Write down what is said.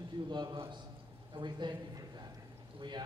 You do love us, and we thank you for that. We ask.